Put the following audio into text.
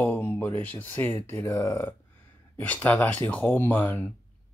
Hombres, etcétera. Está Dustin Hoffman.